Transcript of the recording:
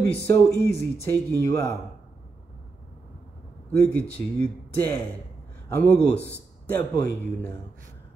Be so easy taking you out. Look at you, you dead. I'm gonna go step on you now.